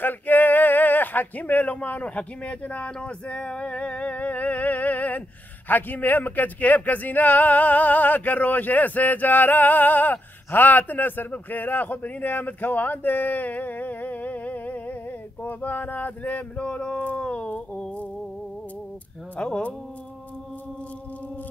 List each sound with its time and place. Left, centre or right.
0.0 s male singing: left
5.7 s speech: left